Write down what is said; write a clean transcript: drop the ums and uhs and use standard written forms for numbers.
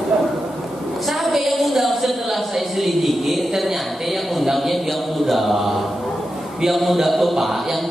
Siapa yang undang? Setelah saya selidiki, ternyata yang undangnya biang muda. Biang muda tuh Pak, yang